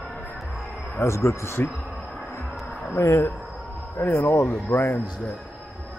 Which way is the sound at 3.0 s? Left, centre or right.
Left.